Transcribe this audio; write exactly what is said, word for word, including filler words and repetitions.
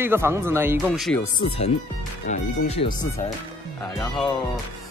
这个房子呢，一共是有四层，嗯，一共是有四层啊，然后。